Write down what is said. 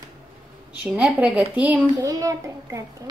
Și ne pregătim.